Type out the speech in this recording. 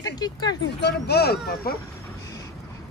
কি করে? It's not a ball, Papa.